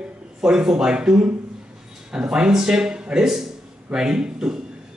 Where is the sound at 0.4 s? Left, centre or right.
Centre.